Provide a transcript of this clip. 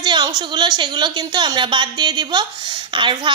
যে অংশগুলো সেগুলো কিন্তু আমরা বাদ দিয়ে দিব। আর